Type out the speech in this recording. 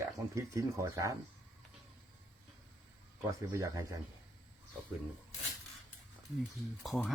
มันผิดศีลข้อ 3 ก็สิบ่อยากให้ฉันก็ขึ้น นี่คือข้อ